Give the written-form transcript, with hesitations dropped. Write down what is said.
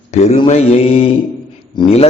பெருமையை நில.